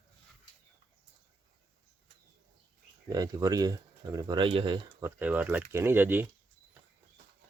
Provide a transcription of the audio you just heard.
અહીંથી ભરીએ, આગળ ભરાઈ જશે, ભરતા વાર લાગશે નહીં જાજી.